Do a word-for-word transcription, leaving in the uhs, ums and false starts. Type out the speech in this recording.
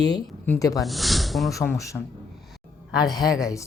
নিতে পারেন, কোনো সমস্যা নেই। আর হ্যাঁ গাইস।